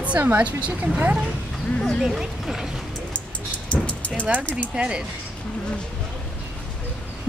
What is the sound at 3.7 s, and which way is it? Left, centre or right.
Music, left.